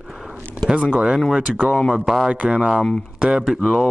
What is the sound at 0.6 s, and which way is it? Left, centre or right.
Speech, right.